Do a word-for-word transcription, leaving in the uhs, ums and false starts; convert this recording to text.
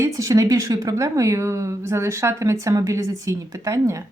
Здається, що найбільшою проблемою залишатиметься мобілізаційні питання.